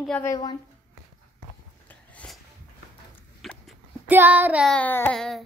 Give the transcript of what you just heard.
Everyone. Da-da.